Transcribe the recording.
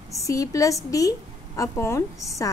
C plus D upon sine.